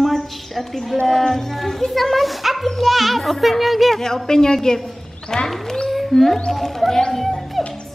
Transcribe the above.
Much, Ate Bless. Thank you so much, Ate Bless. Open your gift. Yeah, open your gift. Hmm?